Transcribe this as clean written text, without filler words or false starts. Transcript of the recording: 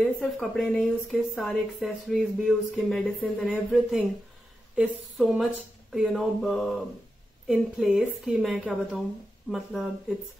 सिर्फ कपड़े नहीं, उसके सारे एक्सेसरीज भी, उसके medicine and everything is so much in place कि मैं क्या बताऊं, मतलब इट्स।